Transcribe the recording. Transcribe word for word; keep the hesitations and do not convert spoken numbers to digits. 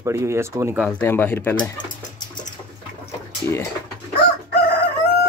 पड़ी हुई है, इसको निकालते हैं बाहर पहले। ये।